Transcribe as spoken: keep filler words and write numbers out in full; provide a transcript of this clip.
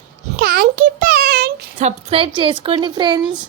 Thank you friends. Subscribe చేసుకోండి friends.